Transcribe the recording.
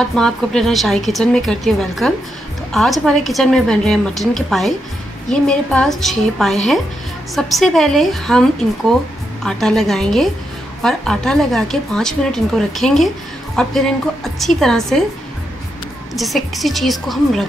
मैं आपको अपने शाही किचन में करती हूँ welcome. तो आज हमारे किचन में बन रहे हैं मटन के पाए। ये मेरे पास 6 पाए हैं। सबसे पहले हम इनको आटा लगाएंगे और आटा लगा के 5 मिनट इनको रखेंगे और फिर इनको अच्छी तरह से जैसे किसी चीज़ को हम।